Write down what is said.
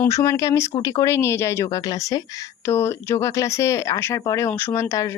অংশুমানকে আমি স্কুটি করেই নিয়ে যাই যোগা ক্লাসে। তো যোগা ক্লাসে আসার পরে অংশুমান তার